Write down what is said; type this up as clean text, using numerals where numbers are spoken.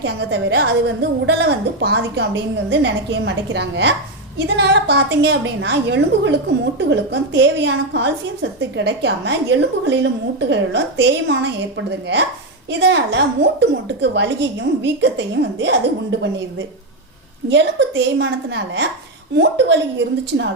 நினைக்காங்க தவிர அது வந்து உடலை வந்து பாதிக்கும் அப்படின்னு வந்து நினைக்கவே மாட்டேங்கிறாங்க. இதனால் பார்த்தீங்க அப்படின்னா எலும்புகளுக்கும் மூட்டுகளுக்கும் தேவையான கால்சியம் சத்து கிடைக்காம எலும்புகளிலும் மூட்டுகளிலும் தேய்மானம் ஏற்படுதுங்க. இதனால் மூட்டுக்கு வலியையும் வீக்கத்தையும் வந்து அது உண்டு பண்ணிடுது. எலும்பு தேய்மானத்தினால மூட்டு வலி இருந்துச்சுனாலும்.